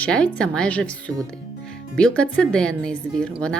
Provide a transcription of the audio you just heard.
Зустрічаються майже всюди. Білка – це денний звір, вона